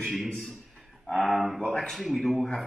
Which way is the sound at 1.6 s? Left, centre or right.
Centre.